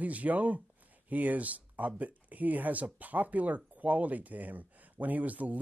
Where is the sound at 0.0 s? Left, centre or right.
Right.